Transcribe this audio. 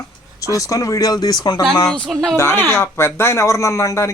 చూసుకొని వీడియోలు తీసుకుంటున్నా. చూసుకుంటున్నావమ్మా. దానికి ఆ పెద్ద ఆయన ఎవరు నన్ను అనడానికి?